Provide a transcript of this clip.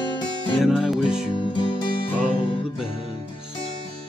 Then I wish you all the best.